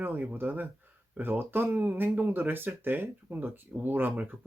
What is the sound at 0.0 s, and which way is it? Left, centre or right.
Speech, right.